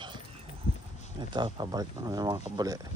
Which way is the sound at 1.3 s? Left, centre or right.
Centre.